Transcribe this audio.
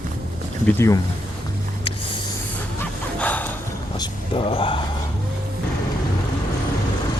Medium. 아쉽다.